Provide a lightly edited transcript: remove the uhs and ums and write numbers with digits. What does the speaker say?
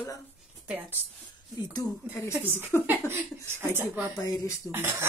Espera. Y tú, eres tú. Ay, qué guapa eres tú.